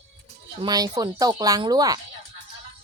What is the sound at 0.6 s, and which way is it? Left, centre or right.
Speech, centre.